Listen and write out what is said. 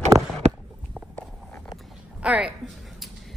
All right.